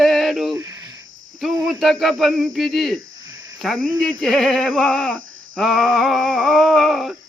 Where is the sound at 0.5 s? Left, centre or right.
Right.